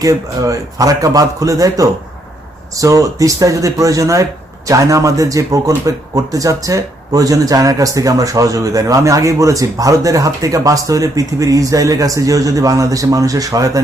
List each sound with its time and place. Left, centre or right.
0.0 s speech: right